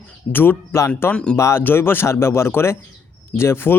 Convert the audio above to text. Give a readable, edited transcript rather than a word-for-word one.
Jute plankton বা জৈব সার ব্যবহার করে যে ফুল।